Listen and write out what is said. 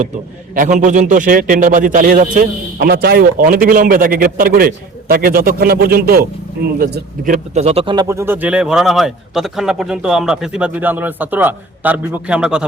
এখন পর্যন্ত সে টেন্ডারবাজি চালিয়ে যাচ্ছে। আমরা চাই অনতিবিলম্বে তাকে গ্রেপ্তার করে তাকে যতক্ষণ না পর্যন্ত জেলে ভরানো হয় ততক্ষণ না পর্যন্ত আমরা ফেসিবাদ বিরোধী আন্দোলনের ছাত্ররা তার বিপক্ষে আমরা কথা।